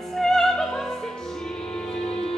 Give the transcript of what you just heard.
Siamo pasticcini.